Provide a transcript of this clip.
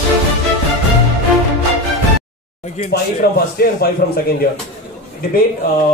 Five from first year and five from second year. Debate.